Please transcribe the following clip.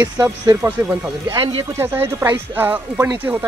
ये सब सिर्फ और सिर्फ 1000 के। एंड ये कुछ ऐसा है जो प्राइस ऊपर नीचे होता।